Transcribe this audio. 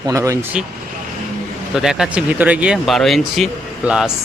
15 ইঞ্চি। তো দেখাচ্ছি ভিতরে গিয়ে 12 ইঞ্চি প্লাস।